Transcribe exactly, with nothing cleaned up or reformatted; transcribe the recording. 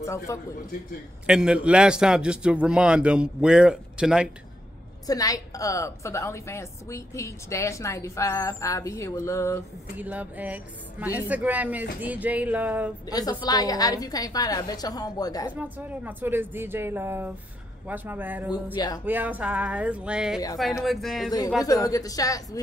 So fuck with me. And the last time, just to remind them, where tonight? Tonight, uh, for the OnlyFans, Sweet Peach dash ninety-five. I'll be here with Love. D Love X. My D. Instagram is D J Love. It's a flyer out if you can't find it. I bet your homeboy got it. What's my Twitter? My Twitter is D J Love. Watch my battles. We, yeah. We outside. It's lit. We outside. Final exams. We, we finna get the shots. We